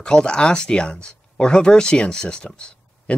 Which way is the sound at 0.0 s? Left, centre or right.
Centre.